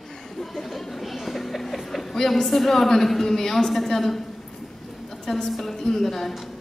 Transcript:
Och jag blir så rörd när ni sjunger med. Jag önskar att jag hade spelat in det där.